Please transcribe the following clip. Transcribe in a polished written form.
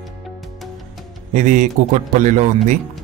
ఇది కూకట్పల్లిలో ఉంది.